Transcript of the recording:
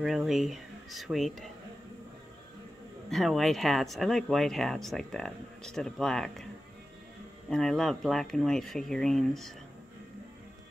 Really sweet. White hats. I like white hats like that instead of black. And I love black and white figurines.